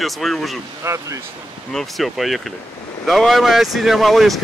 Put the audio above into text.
Свой ужин. Отлично. Ну все, поехали. Давай, моя синяя малышка.